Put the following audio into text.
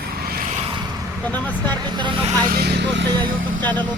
तर नमस्कार मित्रांनो, फायद्याची गोष्ट या यूट्यूब चॅनलवर.